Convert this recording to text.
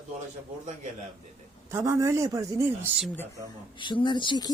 Dolaşıp oradan gelelim dedi. Tamam, öyle yaparız, ineriz biz şimdi. Ha, tamam. Şunları çekeyim.